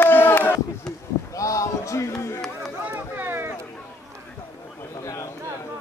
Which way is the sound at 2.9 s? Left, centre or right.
Right.